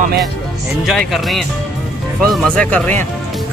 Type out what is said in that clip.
में एंजॉय कर रही हैं, फुल मज़े कर रही हैं।